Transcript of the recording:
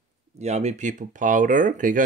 Yummy beef powder. 그러니까.